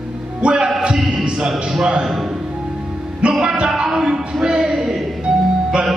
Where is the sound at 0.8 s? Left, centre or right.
Centre.